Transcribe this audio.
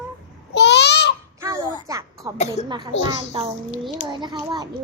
ถ้ารู้จักคอมเมนต์มาข้างล่างตรงนี้เลยนะคะว่า